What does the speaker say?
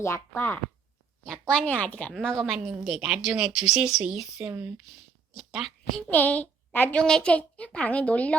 약과는 아직 안 먹어봤는데 나중에 주실 수 있습니까? 네. 나중에 제 방에 놀러.